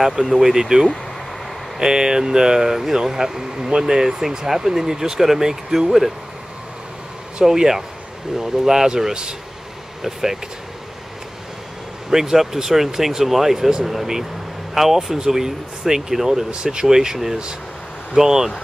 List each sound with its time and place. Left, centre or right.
0.3 s speech: centre
7.4 s speech: centre
10.0 s speech: centre
12.1 s speech: centre
16.4 s speech: right